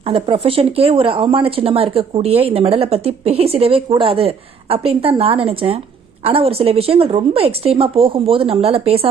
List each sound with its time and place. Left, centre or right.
0.0 s speech: right